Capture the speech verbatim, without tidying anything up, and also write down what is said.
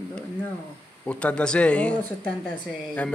No. ottantasei? Oh, ottantasei. Eh,